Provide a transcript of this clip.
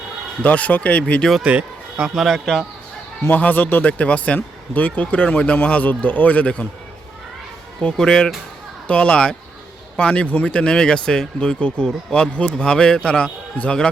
দর্শক, এই ভিডিওতে আপনারা একটা মহাযুদ্ধ দেখতে পাচ্ছেন, দুই কুকুরের মধ্যে মহাযুদ্ধ। ওই যে দেখুন, পুকুরের তলায় পানি ভূমিতে নেমে গেছে দুই কুকুর, অদ্ভুতভাবে তারা ঝগড়া।